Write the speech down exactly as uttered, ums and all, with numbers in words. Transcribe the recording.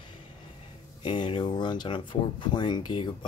And it runs on a four point gigabyte.